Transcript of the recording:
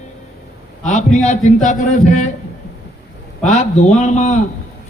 આપણી આ ચિંતા કરે છે. પાક ધોવાણમાં.